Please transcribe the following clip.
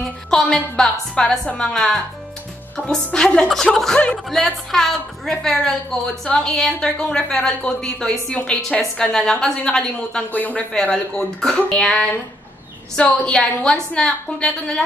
Comment box para sa mga kapuspalad joke. Let's have referral code. So, ang i-enter kong referral code dito is yung kay Cheska na lang kasi nakalimutan ko yung referral code ko. Ayan. So, yan. Once na kumpleto na lahat